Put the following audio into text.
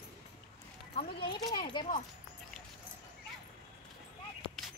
हम लोग यहीं पे हैं, देखो।